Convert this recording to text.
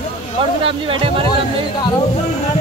परशुराम जी बैठे हमारे सामने।